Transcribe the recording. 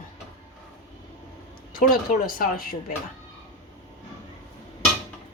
થોડો થોડો સાળશું પહેલાં.